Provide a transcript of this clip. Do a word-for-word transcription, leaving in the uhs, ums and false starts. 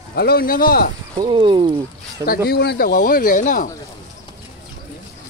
Hello, nyaga. Oh, Tagi wona ta wa re na.